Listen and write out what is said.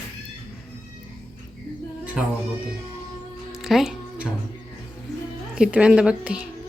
छावा बघतोय. काय? छावा. किती वेळा बघते.